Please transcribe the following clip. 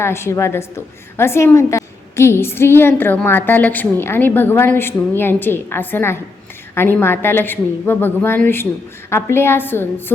आशीर्वाद असतो. असे म्हणतात की श्रीयंत्र माता लक्ष्मी आणि भगवान विष्णू यांचे आसन आहे आणि माता लक्ष्मी व भगवान विष्णू आपले आसन.